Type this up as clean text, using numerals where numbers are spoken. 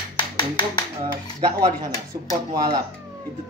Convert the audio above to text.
untuk dakwah di sana, support mualaf. Itu.